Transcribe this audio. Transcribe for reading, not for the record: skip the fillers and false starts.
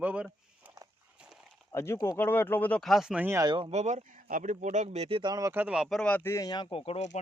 બરાબર. હજુ કોકડવો એટલો બધો ખાસ નહીં આવ્યો, બરાબર. આપણી પ્રોડક્ટ 2થી 3 વખત વાપરવાથી અહીંયા કોકડવો પણ.